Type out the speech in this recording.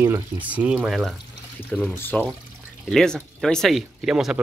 Aqui em cima, ela ficando no sol, beleza? Então é isso aí, queria mostrar pra